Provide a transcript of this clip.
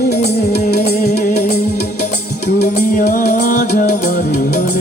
তুমি আজ আমারই হলে।